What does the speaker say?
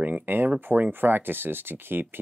And reporting practices to keep